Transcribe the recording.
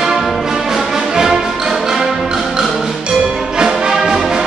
(no speech)